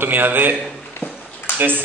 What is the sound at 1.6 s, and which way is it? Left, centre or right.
Speech, right.